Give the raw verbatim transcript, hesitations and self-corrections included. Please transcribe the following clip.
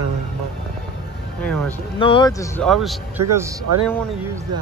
But anyways, no, I just I was because I didn't want to use that.